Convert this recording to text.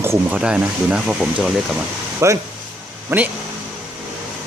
คุมเขาได้นะ ดูนะเพราะผมจะลองเรียกกลับมาเปิ้ล มานี่